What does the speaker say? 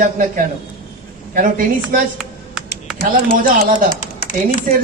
যাক না কেন, কেন টেনিস ম্যাচ খেলার মজা আলাদা। টেনিসের।